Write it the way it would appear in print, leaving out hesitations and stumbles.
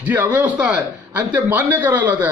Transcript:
जी अव्यवस्था आहे आणि ते मान्य करायला तयार.